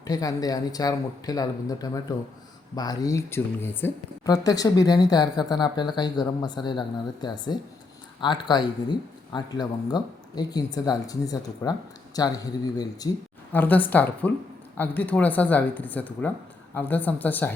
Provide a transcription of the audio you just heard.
मोठे कांदे आणि 4 मोठे लालबुंद टोमॅटो बारीक चिरून घ्यायचे. प्रत्यक्ष बिर्याणी तयार करताना आपल्याला काही गरम मसाले लागणार आहेत, ते असे: 8 काळी मिरी, 8 लवंग, 1 इंच दालचिनीचा तुकडा, 4 हिरवी वेलची, अर्धा स्टारफूल, अगदी थोडासा जावित्रीचा तुकडा, अर्धा चमचा शाही.